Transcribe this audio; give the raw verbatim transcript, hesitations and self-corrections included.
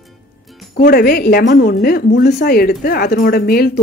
கூடவே லெமன் ஒன்று முழுசாக எடுத்து அதனோட மேல்